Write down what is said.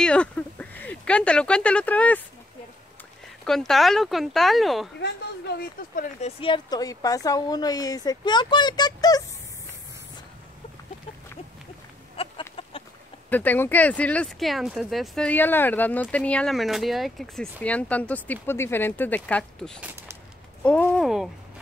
Cuéntalo, cuéntalo otra vez. No quiero. Contalo, contalo. Iban dos globitos por el desierto y pasa uno y dice, ¡cuidado con el cactus! Te tengo que decirles que antes de este día la verdad no tenía la menor idea de que existían tantos tipos diferentes de cactus. ¡Oh!